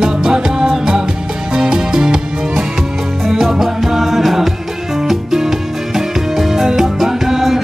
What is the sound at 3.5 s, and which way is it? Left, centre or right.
Music, centre.